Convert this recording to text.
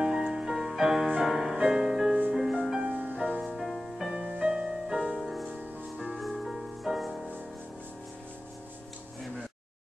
Amen.